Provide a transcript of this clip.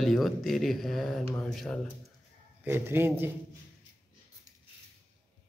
او تیری خیر، ماشاءاللہ۔ بہترین جی۔